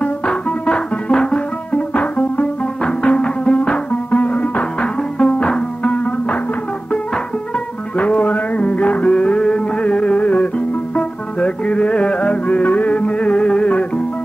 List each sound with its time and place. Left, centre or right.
0.0 s music: left
7.5 s music: left